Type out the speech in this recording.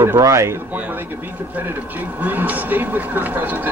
Bright. To the point where they could be competitive. Jay Gruden stayed with Kirk Cousins.